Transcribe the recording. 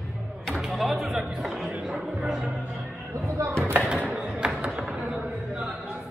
No chodź już jakiś. No to dawaj.